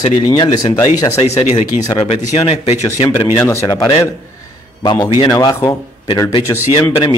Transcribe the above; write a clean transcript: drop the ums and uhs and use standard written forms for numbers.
Serie lineal de sentadillas, 6 series de 15 repeticiones, pecho siempre mirando hacia la pared, vamos bien abajo, pero el pecho siempre